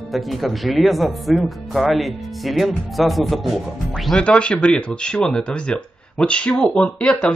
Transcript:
Такие как железо, цинк, калий, селен, всасываются плохо. Ну это вообще бред, вот с чего он это взял? Вот с чего он это